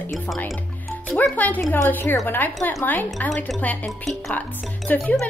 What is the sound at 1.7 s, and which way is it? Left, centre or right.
Speech, left.